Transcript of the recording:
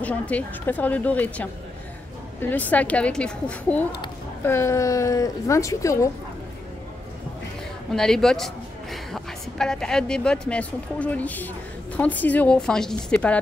Argenté, je préfère le doré, tiens. Le sac avec les froufrous, 28 €. On a les bottes. Ah, c'est pas la période des bottes, mais elles sont trop jolies. 36 €. Enfin, je dis c'est pas la